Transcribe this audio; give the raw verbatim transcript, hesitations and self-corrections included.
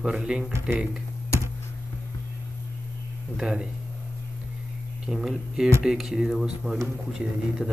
Hyperlink tag دا دی. H T M L a tag چې دی، دا اوس معلوم کو چې د دې ته.